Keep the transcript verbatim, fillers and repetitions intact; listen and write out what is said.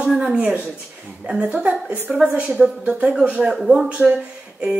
Można namierzyć. Metoda sprowadza się do, do tego, że łączy